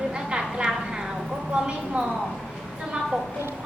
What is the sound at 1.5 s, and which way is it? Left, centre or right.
Speech, right.